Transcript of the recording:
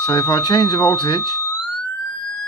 So if I change the voltage,